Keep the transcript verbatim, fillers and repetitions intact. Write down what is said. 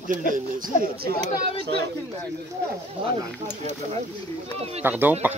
Pardon, pardon.